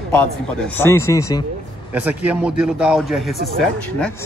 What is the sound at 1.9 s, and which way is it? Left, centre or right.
Speech, centre.